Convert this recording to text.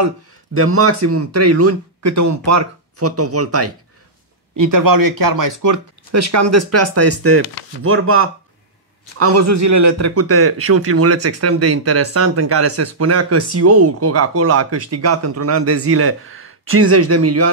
De maximum 3 luni câte un parc fotovoltaic. Intervalul e chiar mai scurt, deci cam despre asta este vorba. Am văzut zilele trecute și un filmuleț extrem de interesant în care se spunea că CEO-ul Coca-Cola a câștigat într-un an de zile 50 de milioane.